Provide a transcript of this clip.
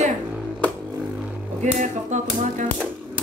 Okay خبطاته ما كان.